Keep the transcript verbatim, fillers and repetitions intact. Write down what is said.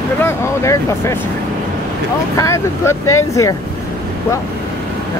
Look, oh, there's the fish. All kinds of good things here. Well,